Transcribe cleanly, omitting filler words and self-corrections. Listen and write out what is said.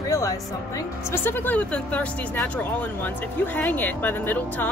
Realize something. Specifically with the Thirsties Natural All-in-Ones, if you hang it by the middle